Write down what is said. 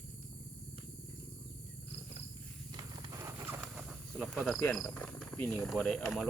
สำหรับปลาตะเพียนครับปีนี้ก็บ่ได้เอามา